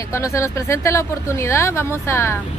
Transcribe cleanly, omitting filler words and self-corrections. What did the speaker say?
Cuando se nos presente la oportunidad vamos a